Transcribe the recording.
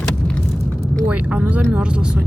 Ой, оно замерзло, Сонь.